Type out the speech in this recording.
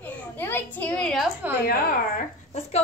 They're like teaming up on They are. Let's go.